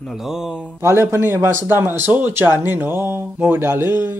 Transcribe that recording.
နီၪလီၫ. ပၩလၧဖန့ၪဘၪဆၧၥၭမံၩ့အဆိၭအကၠၩန့နီၪ မွဲဝ့ၫဒၪလၧ